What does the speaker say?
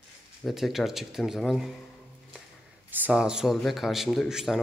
Ve tekrar çıktığım zaman sağ, sol ve karşımda 3 tane.